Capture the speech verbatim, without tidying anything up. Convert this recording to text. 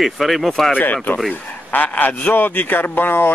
Che faremo fare certo. Quanto prima. A, azodi carbono.